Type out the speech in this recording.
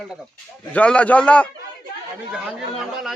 জল দাও, জল দাও। আমি জাহাঙ্গীর মন্ডল।